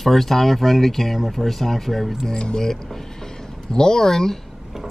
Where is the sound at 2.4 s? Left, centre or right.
Left.